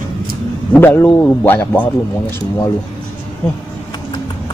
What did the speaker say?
Udah lu banyak banget lu maunya semua lu.